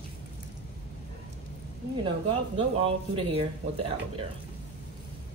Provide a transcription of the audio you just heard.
You know, go all through the hair with the aloe vera.